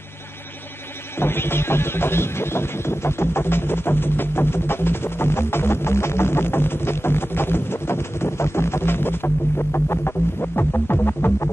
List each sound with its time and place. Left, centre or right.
1.2 s speech: left